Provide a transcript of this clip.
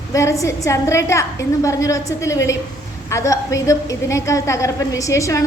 വിറച്ച് ചന്ദ്രേട്ട എന്നും പറഞ്ഞൊരു ഒച്ചത്തിൽ വിളിയും. അത് അപ്പോൾ ഇതും ഇതിനേക്കാൾ തകർപ്പൻ വിശേഷമാണ്.